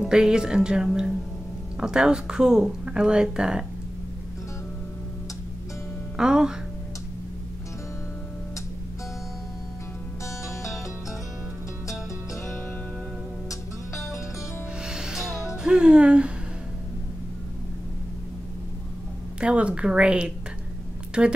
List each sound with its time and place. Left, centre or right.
0.0 s speech: centre
6.1 s speech: centre
10.2 s music: left
13.5 s music: left
14.9 s music: centre
15.6 s speech: centre
19.4 s speech: centre